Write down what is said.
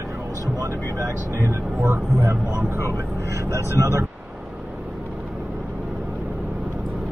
Individuals who want to be vaccinated or who have long COVID. That's another.